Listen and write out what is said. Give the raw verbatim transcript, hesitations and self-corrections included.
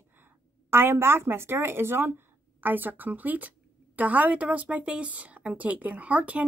I am back. Mascara is on. Eyes are complete. To highlight the rest of my face, I'm taking Hard Candy.